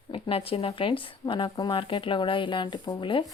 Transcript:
మీకు నచ్చిందా ఫ్రెండ్స్? మనకు మార్కెట్లో కూడా ఇలాంటి పువ్వులే.